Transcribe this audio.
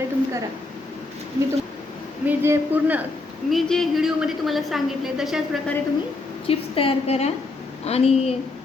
तुम्ही करा. मी जे व्हिडिओमध्ये तुम्हाला सांगितले तशाच प्रकारे तुम्ही चिप्स तयार करा आणि.